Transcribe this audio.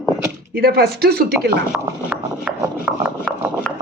இதை ஃபஸ்ட்டு சுற்றிக்கலாம்.